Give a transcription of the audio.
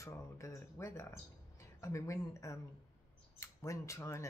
Control the weather. I mean, when China